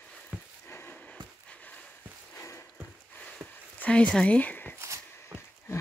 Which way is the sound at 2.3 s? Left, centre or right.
Left.